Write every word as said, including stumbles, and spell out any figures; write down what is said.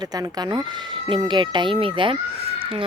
ತನಕನೂ ನಿಮಗೆ ಟೈಮ್ ಇದೆ.